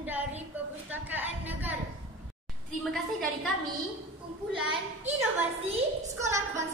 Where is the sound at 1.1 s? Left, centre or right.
Centre.